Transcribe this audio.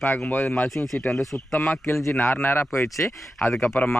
பார்க்கும்போது mulching seat வந்து சுத்தமாக கிழிஞ்சி நார் நாராக போயிடுச்சு. அதுக்கப்புறமா.